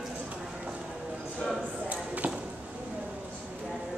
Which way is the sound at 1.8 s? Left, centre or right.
Right.